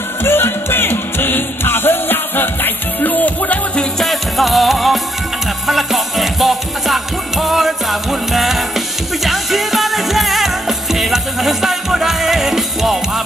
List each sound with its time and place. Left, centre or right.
0.2 s music: left
4.0 s music: centre